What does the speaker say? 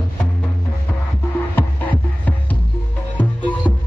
(no speech)